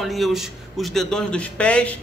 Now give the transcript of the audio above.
Ali os dedões dos pés.